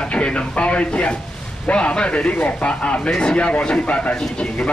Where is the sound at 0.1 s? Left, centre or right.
Left.